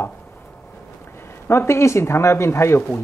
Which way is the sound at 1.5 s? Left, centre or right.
Left.